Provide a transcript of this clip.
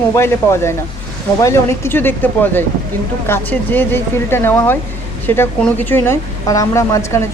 মোবাইলে পাওয়া যায় না। মোবাইলে অনেক কিছু দেখতে পাওয়া যায়, কিন্তু কাছে যেয়ে যেই ফিলটা নেওয়া হয় সেটা কোনো কিছুই নয়। আর আমরা মাঝখানে।